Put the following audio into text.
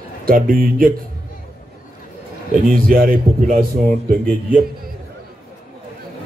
Kàddu yu njëkk, dañuy ziare population Tëngéej yépp.